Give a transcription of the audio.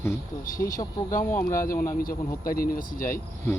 তো সেই সব প্রোগ্রামও আমরা, যেমন আমি যখন হোক্কাইডো ইউনিভার্সিটি যাই,